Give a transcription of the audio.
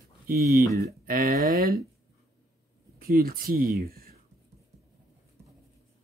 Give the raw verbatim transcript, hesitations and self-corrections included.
Il, elle cultive.